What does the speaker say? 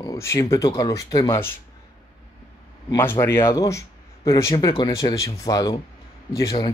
Siempre toca los temas más variados, pero siempre con ese desenfado y esa.